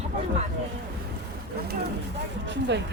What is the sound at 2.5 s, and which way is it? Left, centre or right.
Speech, right.